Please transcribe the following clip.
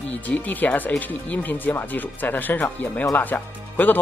以及 DTS HD 音频解码技术，在它身上也没有落下。回过头。